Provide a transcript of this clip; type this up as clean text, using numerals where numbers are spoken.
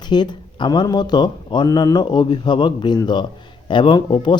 আমার মতো অন্যান্য অভিভাবকবৃন্দ এবং।